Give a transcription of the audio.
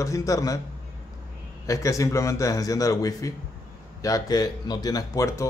Internet es que simplemente encienda el wifi, ya que no tienes puerto.